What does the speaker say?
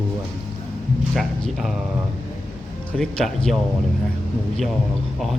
วน กะ เขาเรียกกะยอเลยฮะหมูยออ๋อ